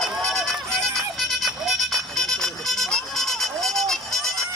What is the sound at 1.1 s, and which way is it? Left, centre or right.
Vehicle, centre.